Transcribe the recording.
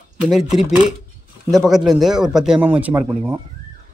இந்தமாரி திருப்பி இந்த பக்கத்துலேருந்து ஒரு 10 mm வச்சு மார்க் பண்ணிக்குவோம்.